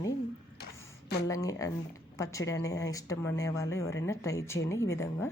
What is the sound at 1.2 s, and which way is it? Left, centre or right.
A woman's voice, centre.